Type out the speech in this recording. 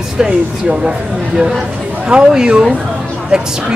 States, you're of India. How you experience